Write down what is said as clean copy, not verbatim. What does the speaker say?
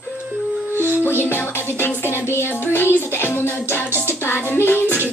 Well, you know everything's gonna be a breeze. At the end, we'll no doubt justify the means.